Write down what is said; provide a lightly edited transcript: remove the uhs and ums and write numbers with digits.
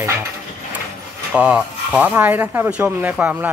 ครับ ก็ขออภัยนะท่านผู้ชมในความล่า